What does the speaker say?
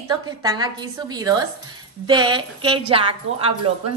Que están aquí subidos de que Jaco habló con